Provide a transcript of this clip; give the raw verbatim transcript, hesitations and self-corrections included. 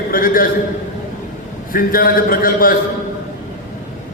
प्रगती असेल, सिंचनाचे प्रकल्प असतील.